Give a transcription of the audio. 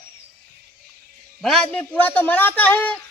ભલા આદમી, પૂરા તો મરાતા હે.